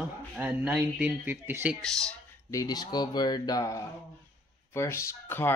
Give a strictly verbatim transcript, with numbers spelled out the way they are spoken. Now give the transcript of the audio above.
And nineteen fifty-six, they discovered the first car.